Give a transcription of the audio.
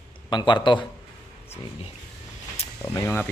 Pang kwarto. Sige. So, may mga